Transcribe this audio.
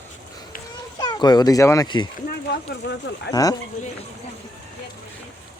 কই ওদিক যাবা নাকি? হ্যাঁ।